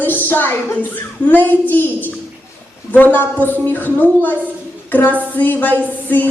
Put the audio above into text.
Лишайтесь, не йдіть. Вона посміхнулась, красива й сильна.